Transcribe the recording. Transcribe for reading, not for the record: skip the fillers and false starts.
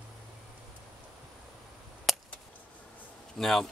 Now,